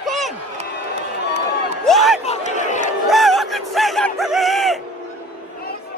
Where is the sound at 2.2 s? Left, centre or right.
Left.